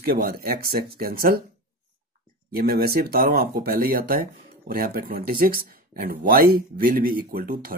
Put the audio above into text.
उसके बाद x x cancel, ये मैं वैसे ही बता रहा हूं आपको पहले ही आता है, और यहाँ पे 26 and y will be equal to 30।